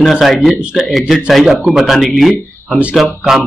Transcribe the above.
Size है उसका exact size आपको बताने के लिए हम इसका काम।